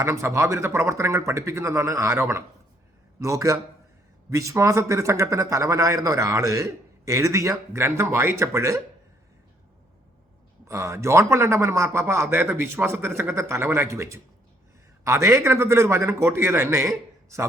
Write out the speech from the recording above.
കാരണം സഭാവിരുദ്ധ പ്രവർത്തനങ്ങൾ പഠിപ്പിക്കുന്നെന്നാണ് ആരോപണം. നോക്കുക, വിശ്വാസ തിരുസംഘത്തിന് തലവനായിരുന്ന ഒരാൾ എഴുതിയ ഗ്രന്ഥം വായിച്ചപ്പോൾ ജോൺ പോൾ രണ്ടാമൻ മാർപ്പാപ്പ അദ്ദേഹത്തെ വിശ്വാസ തിരുസംഘത്തെ തലവനാക്കി വെച്ചു. അതേ ഗ്രന്ഥത്തിലൊരു വചനം കോട്ട് ചെയ്ത് തന്നെ.